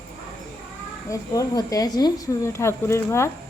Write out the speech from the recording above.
এরপর হতে আছে শুধু ঠাকুরের ভাত।